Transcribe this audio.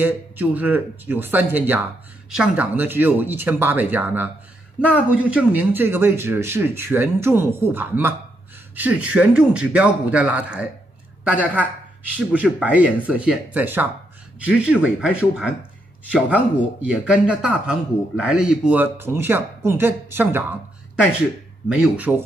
就是有3000家，上涨的只有1800家呢？那不就证明这个位置是权重护盘吗？是权重指标股在拉抬。大家看是不是白颜色线在上，直至尾盘收盘，小盘股也跟着大盘股来了一波同向共振上涨，但是没有收。